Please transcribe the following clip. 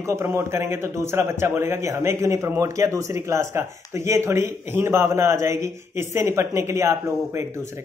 को प्रमोट करेंगे तो दूसरा बच्चा बोलेगा कि हमें क्यों नहीं प्रमोट किया दूसरी क्लास का, तो ये थोड़ी हीन भावना आ जाएगी। इससे निपटने के लिए आप लोगों को एक दूसरे।